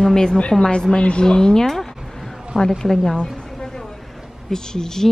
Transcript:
Mesmo com mais manguinha. Olha que legal. Vestidinho.